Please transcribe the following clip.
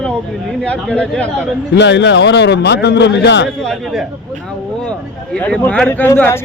ಹೋಗ್ಲಿ, ನೀನ್ ಯಾರು ಕೇಳಕ್ಕೆ ಅಂತಾರೆ. ಇಲ್ಲ ಇಲ್ಲ, ಅವರವ್ರ ಒಂದು ಮಾತಂದ್ರು ನಿಜ. ಕೇಸು ಆಗಿದೆ. ನಾವು ಇಲ್ಲಿ ಮಾಡ್ಕೊಂಡು.